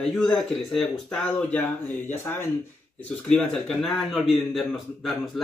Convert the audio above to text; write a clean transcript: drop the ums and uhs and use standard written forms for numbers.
Ayuda, que les haya gustado, ya saben, suscríbanse al canal, no olviden darnos.